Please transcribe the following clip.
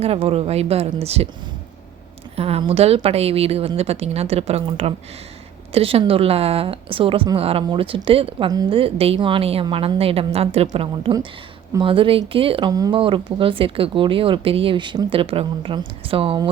ஒரு வைபாக இருந்துச்சு. முதல் படை வீடு வந்து பார்த்திங்கன்னா திருப்பரங்குன்றம். திருச்செந்தூரில் சூரசம்ஹாரம் முடிச்சுட்டு வந்து தெய்வானையை மணந்த இடம் தான் திருப்பரங்குன்றம். மதுரைக்கு ரொம்ப ஒரு புகழ் சேர்க்கக்கூடிய ஒரு பெரிய விஷயம் திருப்பரங்குன்றம். ஸோ.